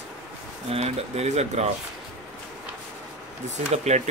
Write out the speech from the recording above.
And there is a graph. This is the plateau.